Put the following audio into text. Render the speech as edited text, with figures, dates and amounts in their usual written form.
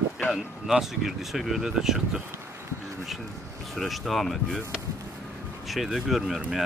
Yani nasıl girdiyse öyle de çıktık. Bizim için süreç devam ediyor. Şey de görmüyorum yani.